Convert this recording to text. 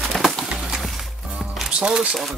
Saw this on the